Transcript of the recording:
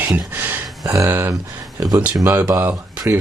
Ubuntu Mobile.